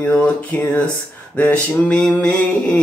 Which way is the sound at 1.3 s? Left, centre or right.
Centre.